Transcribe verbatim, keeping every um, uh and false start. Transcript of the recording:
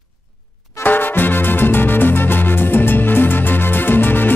(no speech)